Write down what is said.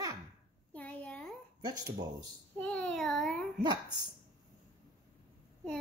Vegetables. Nuts.